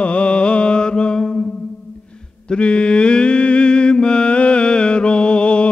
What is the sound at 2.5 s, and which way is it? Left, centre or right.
Mantra, left.